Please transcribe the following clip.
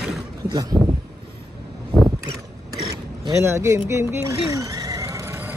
Wait lang. Ayan na, game, game, game, game.